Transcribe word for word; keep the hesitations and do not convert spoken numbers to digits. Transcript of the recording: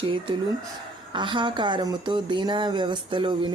చేతులు హాహాకారముతో దీనావస్థలో.